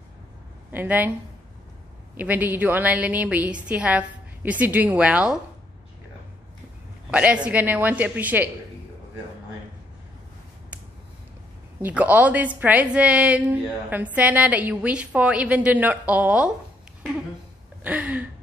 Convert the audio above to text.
And then, even though you do online learning, but you're still doing well. Yeah. What else you gonna want to appreciate? Of it online. You got all these presents from Santa that you wish for, even though not all.